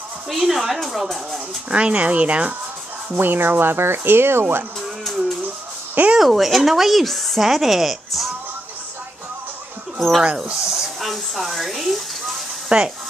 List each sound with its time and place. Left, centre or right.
0.3 s speech: centre
1.7 s speech: right
3.2 s speech: right
6.1 s speech: centre
9.9 s speech: centre
12.6 s speech: centre